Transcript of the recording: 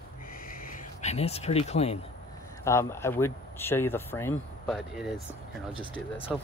Man, it's pretty clean. I would show you the frame, but it is, here, I'll just do this.